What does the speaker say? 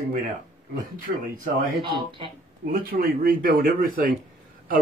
Went out, literally. So I had to literally rebuild everything.